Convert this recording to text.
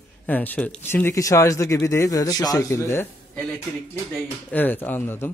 He, şöyle. Şimdiki şarjlı gibi değil, böyle Şarjlı, bu şekilde. Elektrikli değil. Evet, anladım.